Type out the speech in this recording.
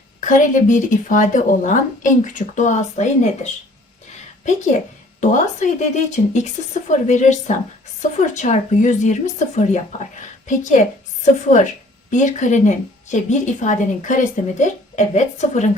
Kareli bir ifade olan en küçük doğal sayı nedir? Peki doğal sayı dediği için x'i 0 verirsem 0 çarpı 120 0 yapar. Peki 0 bir karenin, bir ifadenin karesi midir? Evet, 0'ın.